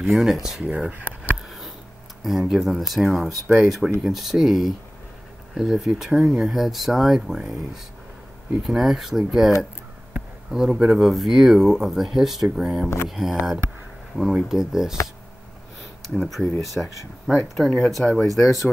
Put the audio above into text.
Units here and give them the same amount of space, what you can see is if you turn your head sideways, you can actually get a little bit of a view of the histogram we had when we did this in the previous section. Right, turn your head sideways there.